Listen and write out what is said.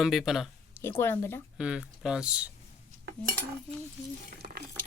कोळंबी पण. हे कोळंबी ना? प्रॉन्स.